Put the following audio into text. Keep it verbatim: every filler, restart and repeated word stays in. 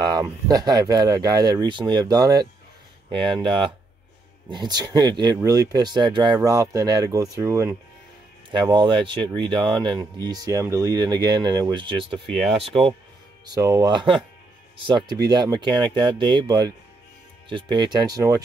Um, I've had a guy that recently have done it, and uh, it's it, it really pissed that driver off. Then had to go through and have all that shit redone and the E C M deleted again, and it was just a fiasco. So uh, sucked to be that mechanic that day, but just pay attention to what